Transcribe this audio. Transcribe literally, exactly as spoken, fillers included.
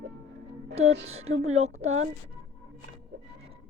Dörtlü bloktan.